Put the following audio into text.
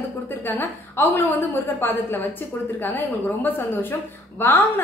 கொடுத்துருக்காங்க. அவங்களும் வந்து முருகர் பாதத்துல வச்சு கொடுத்துருக்காங்க. இவங்களுக்கு ரொம்ப சந்தோஷம். வாங்கின.